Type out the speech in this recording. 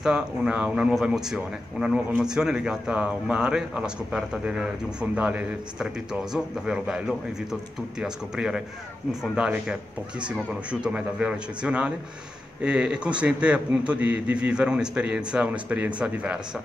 Una nuova emozione legata a un mare, alla scoperta di un fondale strepitoso, davvero bello. Invito tutti a scoprire un fondale che è pochissimo conosciuto ma è davvero eccezionale e consente appunto di vivere un'esperienza diversa.